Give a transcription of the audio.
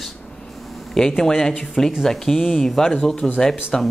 E aí tem o Netflix aqui e vários outros apps também.